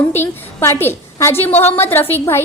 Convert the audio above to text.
Patil, Haji Mohammed Rafiq Bhai.